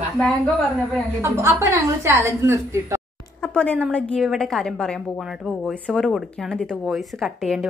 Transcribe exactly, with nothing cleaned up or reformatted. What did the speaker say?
Mango പറഞ്ഞപ്പോ ഞാൻ അപ്പൊ- അപ്പൊ ഞങ്ങൾ ചാലഞ്ച് നിർത്തിട്ടോ. അപ്പോൾ അതേ നമ്മൾ ഗീവയുടെ കാര്യം പറയാൻ പോവുകയാണ് കേട്ടോ. വോയിസ് ഓവർ കൊടുക്കുകയാണ്. ഇത് വോയിസ് കട്ട് ചെയ്യേണ്ടി.